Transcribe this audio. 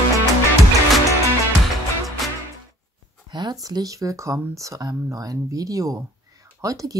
Herzlich willkommen zu einem neuen Video. Heute